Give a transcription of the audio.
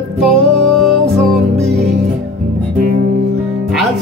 Falls on me. As